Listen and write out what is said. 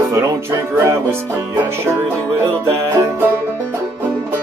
If I don't drink rye whiskey, I surely will die.